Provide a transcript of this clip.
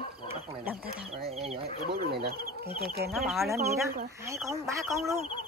Đừng từ từ. Cái bước này nè. Kìa kìa kìa, nó bò lên vậy đó. Hai con, ba con luôn.